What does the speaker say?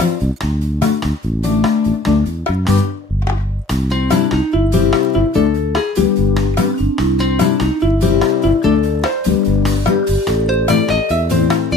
(no speech)